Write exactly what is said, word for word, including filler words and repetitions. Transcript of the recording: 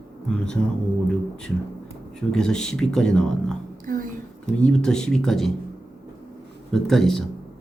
삼, 사, 오, 육, 칠. 쭉 해서 십이까지 나왔나? 나와요. 그럼 이부터 십이까지 몇 가지 있어?